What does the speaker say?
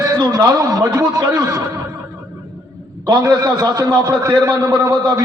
દેશનું નાણું મજબૂત કર્યું છે. કોંગ્રેસના શાસનમાં આપણે 13મા નંબર હતા.